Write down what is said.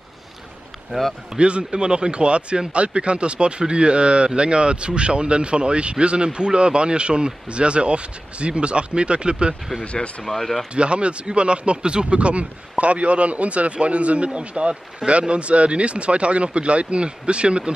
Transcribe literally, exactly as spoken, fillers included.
Ja. Wir sind immer noch in Kroatien. Altbekannter Spot für die äh, länger Zuschauenden von euch. Wir sind im Pula, waren hier schon sehr, sehr oft. Sieben bis acht Meter Klippe. Ich bin das erste Mal da. Wir haben jetzt über Nacht noch Besuch bekommen. Fabi Jordan und seine Freundin sind mit am Start. Werden uns äh, die nächsten zwei Tage noch begleiten. Bisschen mit uns.